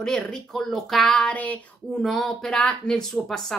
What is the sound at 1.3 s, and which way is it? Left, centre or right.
Speech, centre.